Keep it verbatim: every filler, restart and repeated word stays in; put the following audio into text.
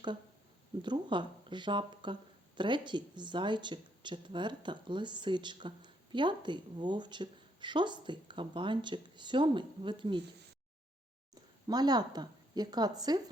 Друга жабка, третій зайчик, четверта лисичка, п'ятий вовчик, шостий кабанчик, сьомий ведмідь. Малята, яка цифра?